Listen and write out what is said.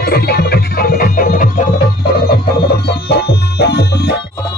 (no speech)